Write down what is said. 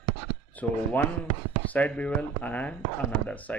So one side bevel and another side.